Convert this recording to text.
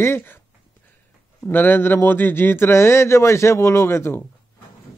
नरेंद्र मोदी जीत रहे हैं जब ऐसे बोलोगे तो।